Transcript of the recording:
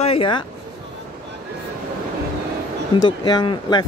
Ya. Untuk yang live.